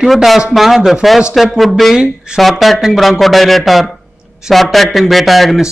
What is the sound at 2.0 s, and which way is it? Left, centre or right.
Speech, centre.